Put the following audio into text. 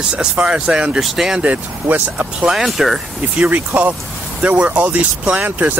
As far as I understand it, was a planter. If you recall, there were all these planters.